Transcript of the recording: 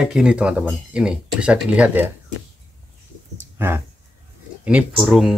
Gini teman-teman, ini bisa dilihat ya. Nah, ini burung